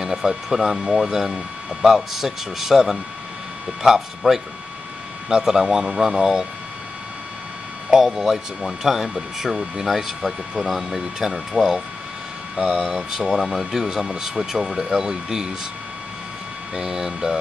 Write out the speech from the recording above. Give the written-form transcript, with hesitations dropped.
And if I put on more than about 6 or 7, it pops the breaker. Not that I want to run all the lights at one time, but it sure would be nice if I could put on maybe 10 or 12. So what I'm going to do is I'm going to switch over to LEDs and